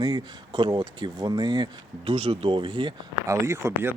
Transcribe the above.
Вони короткі, вони дуже довгі, але їх об'єднує.